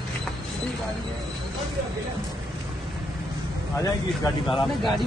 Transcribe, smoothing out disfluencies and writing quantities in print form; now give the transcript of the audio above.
आ जाएगी इस गाड़ी में आराम। गाड़ी।